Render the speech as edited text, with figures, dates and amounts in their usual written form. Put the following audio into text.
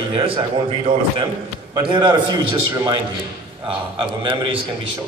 Years. I won't read all of them, but here are a few just to remind you. Our memories can be short.